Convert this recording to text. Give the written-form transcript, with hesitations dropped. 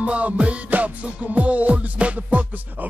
Made up, so come on, all these motherfuckers.